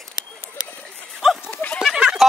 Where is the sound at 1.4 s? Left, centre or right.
Left.